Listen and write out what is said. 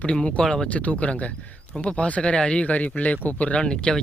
இப்படி மூக்கால வச்சு தூக்குறாங்க. ரொம்ப பாசக்காரி அறிவுக்காரி பிள்ளையை கூப்பிட்றான்னு நிற்க.